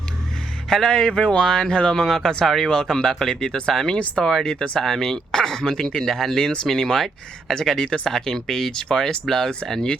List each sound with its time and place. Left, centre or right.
0.7 s speech: centre
2.0 s speech: centre